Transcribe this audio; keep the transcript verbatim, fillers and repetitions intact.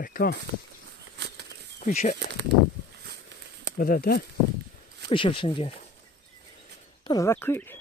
Ecco, qui c'è, vedete? Qui c'è il sentiero. Però da qui.